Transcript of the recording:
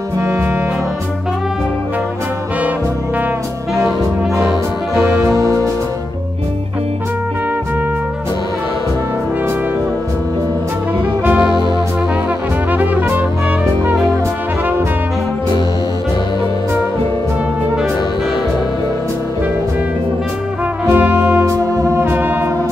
(no speech)